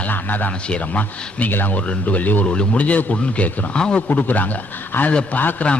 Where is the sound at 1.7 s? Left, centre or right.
Left.